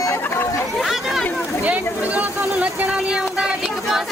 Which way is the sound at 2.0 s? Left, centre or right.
Right.